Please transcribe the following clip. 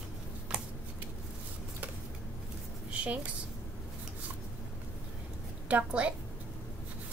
Shinx. Ducklett.